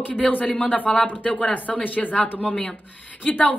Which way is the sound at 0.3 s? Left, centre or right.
Left.